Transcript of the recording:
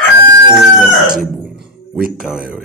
Anao uwezo wa kutibu. Wika wewe.